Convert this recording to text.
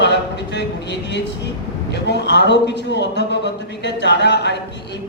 আলাপ পরিচয় করিয়ে দিয়েছি এবং আরও কিছু অধ্যাপক অধ্যাপিকা যারা আর কি এই।